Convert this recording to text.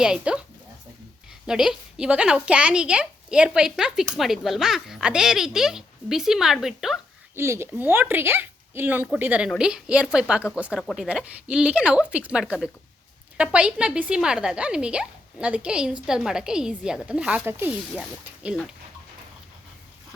ಆಯಿತು ನೋಡಿ. ಇವಾಗ ನಾವು ಕ್ಯಾನಿಗೆ ಏರ್ ಪೈಪ್ನ ಫಿಕ್ಸ್ ಮಾಡಿದ್ವಲ್ವಾ, ಅದೇ ರೀತಿ ಬಿಸಿ ಮಾಡಿಬಿಟ್ಟು ಇಲ್ಲಿಗೆ ಮೋಟ್ರಿಗೆ ಇಲ್ಲಿ ನೋಡಿ ಕೊಟ್ಟಿದ್ದಾರೆ ನೋಡಿ, ಏರ್ ಪೈಪ್ ಹಾಕೋಕ್ಕೋಸ್ಕರ ಕೊಟ್ಟಿದ್ದಾರೆ. ಇಲ್ಲಿಗೆ ನಾವು ಫಿಕ್ಸ್ ಮಾಡ್ಕೋಬೇಕು. ಪೈಪ್ನ ಬಿಸಿ ಮಾಡಿದಾಗ ನಿಮಗೆ ಅದಕ್ಕೆ ಇನ್ಸ್ಟಾಲ್ ಮಾಡೋಕ್ಕೆ ಈಸಿ ಆಗುತ್ತೆ, ಅಂದರೆ ಹಾಕೋಕ್ಕೆ ಈಸಿ ಆಗುತ್ತೆ. ಇಲ್ಲಿ ನೋಡಿ.